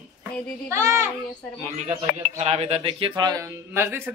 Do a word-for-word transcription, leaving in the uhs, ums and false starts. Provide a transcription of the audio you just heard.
ये दीदी बना रही है शरबत। मम्मी का तबीयत खराब है, इधर देखिए थोड़ा नजदीक से।